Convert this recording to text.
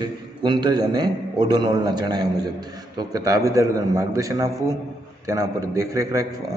કુંતજ અને ઓડોનોલના જણાવ્યા મુજબ. તો કે તાબેદારોને માર્ગદર્શન આપવું, તેના પર દેખરેખ.